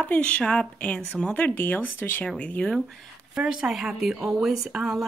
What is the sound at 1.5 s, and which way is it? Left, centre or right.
Speech, left.